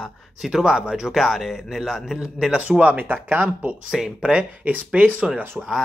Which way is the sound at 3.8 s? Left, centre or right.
Centre.